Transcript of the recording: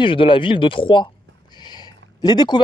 De la ville de Troie. Les découvertes